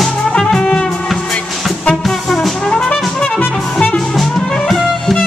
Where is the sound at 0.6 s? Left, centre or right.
Left.